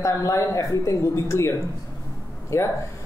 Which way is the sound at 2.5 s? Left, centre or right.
Left.